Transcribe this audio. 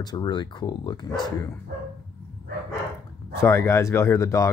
It's a really cool looking too. Sorry guys, if y'all hear the dog.